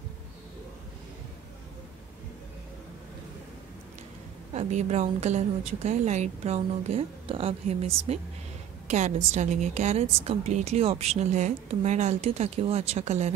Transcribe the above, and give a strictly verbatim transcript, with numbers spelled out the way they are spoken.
अब ये brown colour हो चुका है, लाइट ब्राउन हो गया। तो अब हम इसमें कैरेट्स डालेंगे। Crates completely optional है, तो मैं डालती हूँ ताकि वो अच्छा कलर।